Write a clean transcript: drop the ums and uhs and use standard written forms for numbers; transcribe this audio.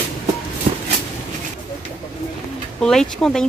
O leite condensado.